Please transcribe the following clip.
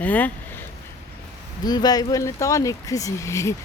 হ্যাঁ, দুই ভাই বোনে তো অনেক খুশি।